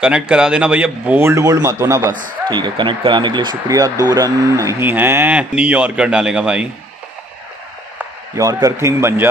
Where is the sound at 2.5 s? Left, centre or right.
Centre.